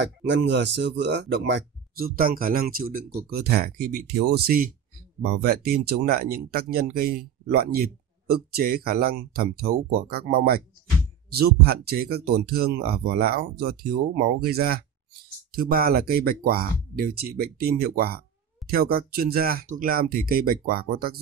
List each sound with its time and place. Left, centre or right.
0.0 s speech: right